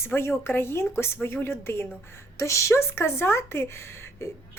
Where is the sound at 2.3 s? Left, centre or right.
Left.